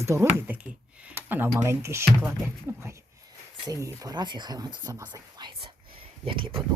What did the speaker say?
Здорові такі. Вона в маленький ще кладе. Ну, хай. Це її парафія, хай вона тут сама займається, як їй подобається.